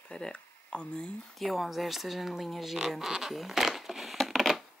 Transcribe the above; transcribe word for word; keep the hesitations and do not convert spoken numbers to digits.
Para homem. Dia onze é esta janelinha gigante aqui.